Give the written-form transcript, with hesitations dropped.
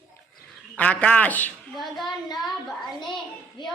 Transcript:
આકાશ. ગગન, નભ અને.